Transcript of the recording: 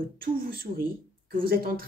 Tout vous sourit, que vous êtes en train